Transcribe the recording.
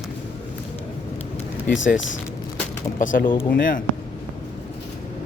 Pieces. Pampasalubong na yan.